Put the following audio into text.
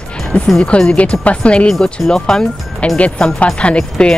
This is because you get to personally go to law firms and get some first-hand experience.